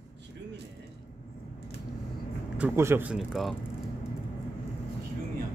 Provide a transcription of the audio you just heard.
기름이네. 둘 곳이 없으니까. 기름이야.